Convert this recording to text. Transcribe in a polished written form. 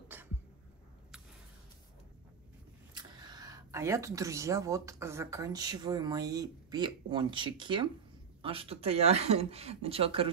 А я тут, друзья, вот заканчиваю мои пиончики. А что-то я начала, короче,